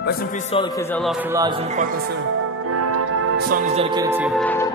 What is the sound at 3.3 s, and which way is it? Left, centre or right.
Speech, right.